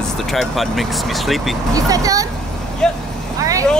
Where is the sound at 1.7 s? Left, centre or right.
Right.